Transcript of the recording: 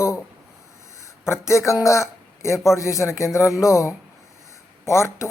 ప్రత్యేకంగా ఏర్పాటు చేసిన కేంద్రాల్లో పార్ట్.